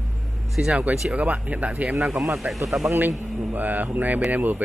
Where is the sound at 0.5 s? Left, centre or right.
Centre.